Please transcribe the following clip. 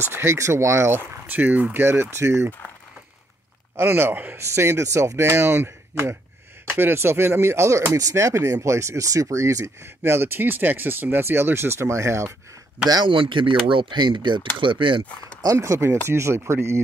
Takes a while to get it to, I don't know, sand itself down, you know, fit itself in. I mean, snapping it in place is super easy. Now the TSTAK system, that's the other system I have. That one can be a real pain to get it to clip in. Unclipping it's usually pretty easy.